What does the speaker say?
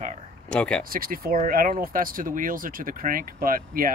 Okay. 64, I don't know if that's to the wheels or to the crank, but yeah,